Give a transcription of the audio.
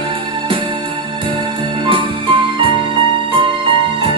(no speech)